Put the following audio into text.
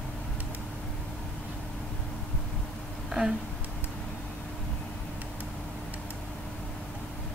À.